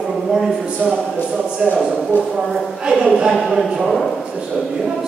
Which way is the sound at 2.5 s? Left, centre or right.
Centre.